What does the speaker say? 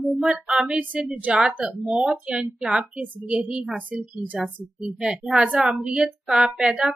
अमूमन आमिर से निजात मौत या इनकलाब के जरिए ही हासिल की जा सकती है। लिहाजा आमरियत का पैदा।